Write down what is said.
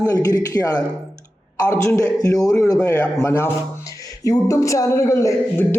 നൽകിയിരിക്കുകയാണ് അർജുന്റെ ലോറി ഉടമയായ മനാഫ്. യൂട്യൂബ് ചാനലുകളിലെ.